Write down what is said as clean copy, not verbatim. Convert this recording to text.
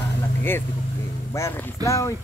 La que es, dijo que vaya registrado. Y